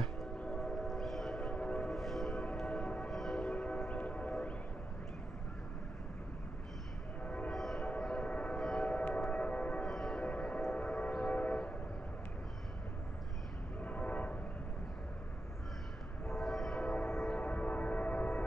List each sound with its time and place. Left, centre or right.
0.4 s train: centre
1.5 s train: centre
2.0 s a sound: centre
3.1 s train: centre
7.2 s train: centre
7.5 s train: centre
8.0 s train: centre
9.8 s a sound: centre
10.3 s a sound: centre
10.8 s train: centre
13.7 s train: left
16.3 s train: centre
17.4 s a sound: centre